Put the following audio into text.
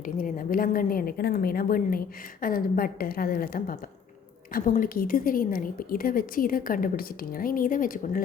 தெரியும். விலங்கெண்ணெய் என்றைக்கு நாங்கள் மெயினாக வெண்ணெய், அதாவது பட்டர், அதில் தான் பார்ப்போம். அப்போ உங்களுக்கு இது தெரியும் தானே? இப்போ இதை வச்சு இதை கண்டுபிடிச்சிட்டிங்கன்னா இனி இதை வச்சு கொண்டு.